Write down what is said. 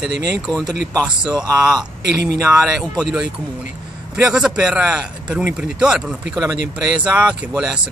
Dei miei incontri li passo a eliminare un po' di luoghi comuni. La prima cosa per un imprenditore, per una piccola e media impresa che vuole essere